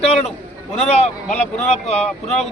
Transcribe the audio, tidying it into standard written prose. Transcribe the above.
చట్టాలను.